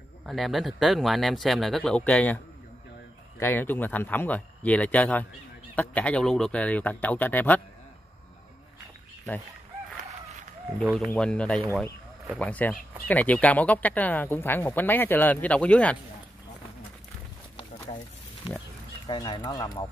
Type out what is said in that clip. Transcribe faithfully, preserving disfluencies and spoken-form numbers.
Anh em đến thực tế bên ngoài anh em xem là rất là ok nha. Cây nói chung là thành phẩm rồi, về là chơi thôi. Tất cả giao lưu được là đều tặng chậu cho anh em hết. Đây, vô xung quanh đây mọi các bạn xem. Cái này chiều cao mỗi gốc chắc cũng khoảng một mét mấy hết trở lên chứ đâu có dưới anh. Cây, Dạ. Cây này nó là một.